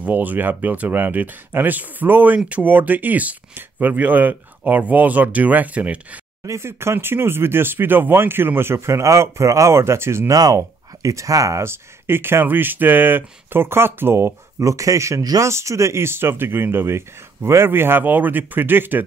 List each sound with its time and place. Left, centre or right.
0.0 s speech: right
6.4 s speech: right
10.3 s speech: right
11.0 s speech: right
11.6 s speech: right
14.6 s speech: right